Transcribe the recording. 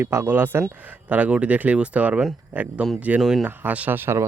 পাগল আছেন তারা গরুটি দেখলেই বুঝতে পারবেন, একদম জেনুইন হাসা সার।